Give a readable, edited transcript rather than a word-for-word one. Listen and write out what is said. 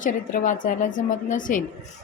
चरित्र वाचायला जमत नसेल.